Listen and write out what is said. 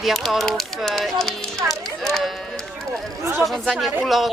Mediatorów i sporządzanie ulotków.